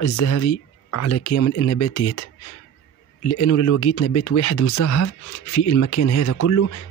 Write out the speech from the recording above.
الزهري على كامل النباتات، لأنه لو لقيت نبات واحد مزهر في المكان هذا كله.